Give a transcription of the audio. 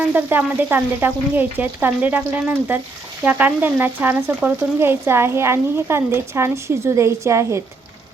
नंतर त्यामध्ये कांदे टाकून घ्यायचे आहेत. कांदे टाकल्यानंतर या कांद्यांना छान असं परतून घ्यायचं आहे आणि हे कांदे छान शिजू द्यायचे आहेत.